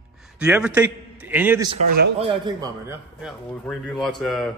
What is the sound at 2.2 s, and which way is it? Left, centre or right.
Speech, centre.